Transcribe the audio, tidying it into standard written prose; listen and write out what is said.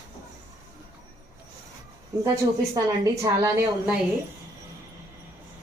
ఇంకా చూపిస్తానండి, చాలానే ఉన్నాయి.